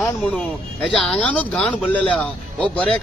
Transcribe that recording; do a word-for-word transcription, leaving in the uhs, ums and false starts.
म्हणून हेच्या आंगानूच घाण भरलेले आहा. हो बरे.